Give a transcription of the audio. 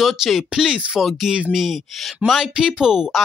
Edochie, please forgive me. My people,